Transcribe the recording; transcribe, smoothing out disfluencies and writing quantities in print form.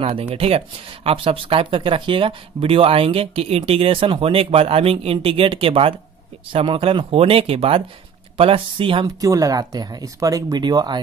बना देंगे, ठीक है। आप सब्सक्राइब करके रखिएगा, वीडियो आएंगे कि इंटीग्रेशन होने के बाद, I mean integrate के बाद, समाकलन होने के बाद प्लस सी हम क्यों लगाते हैं, इस पर एक वीडियो आए।